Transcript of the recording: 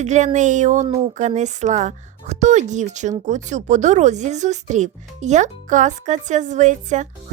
Для неї онука несла. Хто дівчинку цю по дорозі зустрів? Як казка ця зветься?